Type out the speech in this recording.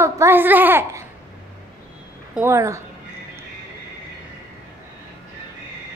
Purse है। और।